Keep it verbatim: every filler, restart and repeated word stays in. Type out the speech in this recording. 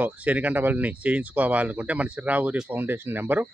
శనిగంట బలిని చేయించుకోవాలనుకుంటే మన Chirravuri foundation number.